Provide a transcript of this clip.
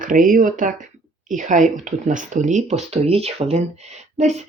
Крию отак, і хай отут на столі постоїть хвилин десь.